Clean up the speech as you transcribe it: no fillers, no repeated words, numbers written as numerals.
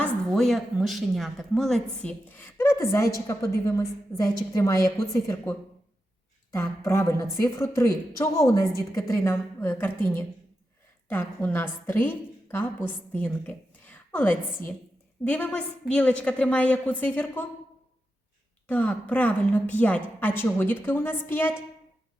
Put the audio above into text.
Двоє мишеняток. Молодці. Давайте зайчика подивимось. Зайчик тримає яку циферку? Так, правильно, цифру 3. Чого у нас, дітки, 3 на картині? Так, у нас 3 капустинки. Молодці. Дивимось, білочка тримає яку циферку? Так, правильно, 5. А чого, дітки, у нас 5?